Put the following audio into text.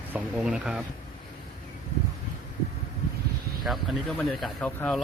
สององค์นะครับ ครับ อันนี้ก็บรรยากาศคร่าวๆ